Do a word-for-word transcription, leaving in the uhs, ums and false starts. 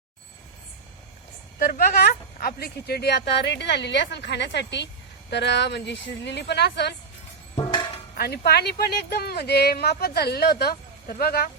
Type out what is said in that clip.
तर बघा, आपली खिचडी आता रेडी झालेली असेल खाण्यासाठी. तर अं, म्हणजे शिजलेली पण असन आणि पाणी पण एकदम म्हणजे मापात झालेलं होतं. तर बघा.